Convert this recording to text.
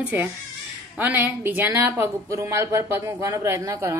છે અને બીજાના પગ રૂમાલ પર પગ મૂકવાનો પ્રયત્ન કરવાનો.